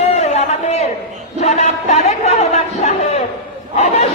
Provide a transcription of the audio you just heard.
আমাদের জনাব তারেক রহমান সাহেব। অবশ্যই।